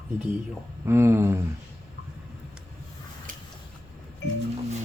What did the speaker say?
ดีๆอยู่ อืม